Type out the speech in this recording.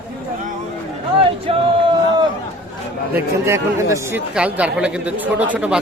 দেখছেন যে এখন কিন্তু শীতকাল, যার ফলে কিন্তু ছোট ছোট।